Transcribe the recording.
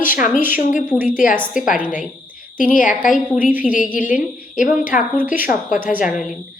স্বামীর সঙ্গে পুরীতে আসতে পারি নাই। তিনি একাই পুরী ফিরে গেলেন এবং ঠাকুরকে সব কথা জানালেন।